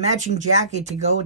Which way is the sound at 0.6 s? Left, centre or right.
Right.